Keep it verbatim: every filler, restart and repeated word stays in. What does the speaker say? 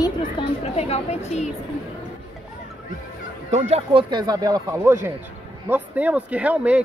Entre os canos para pegar o petisco. Então, de acordo com o que a Isabela falou, gente, nós temos que realmente